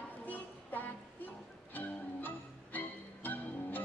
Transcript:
Tic tac, tic.